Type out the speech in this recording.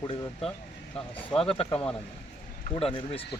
ಕೂಡಿರುವಂಥ ಸ್ವಾಗತ ಕಮಾನನ್ನು ಕೂಡ ನಿರ್ಮಿಸಿಕೊಟ್ಟಿದ್ದಾರೆ.